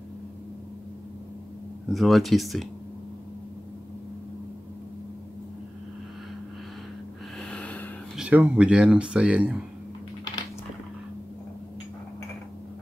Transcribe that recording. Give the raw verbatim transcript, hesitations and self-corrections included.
Золотистый. Все в идеальном состоянии.